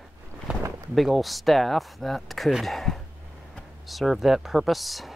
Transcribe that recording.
Big old staff that could serve that purpose.